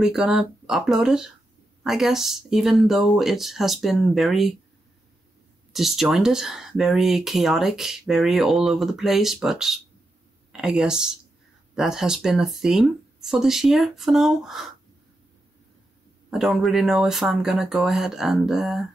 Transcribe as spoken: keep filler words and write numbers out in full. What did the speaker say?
Gonna upload it, I guess, even though it has been very disjointed, very chaotic, very all over the place, but I guess that has been a theme for this year for now. I don't really know if I'm gonna go ahead and uh,